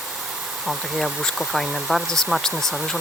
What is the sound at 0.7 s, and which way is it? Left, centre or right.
Speech, centre.